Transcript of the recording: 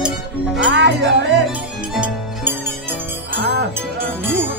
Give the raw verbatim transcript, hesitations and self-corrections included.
Ay, ay. Ah.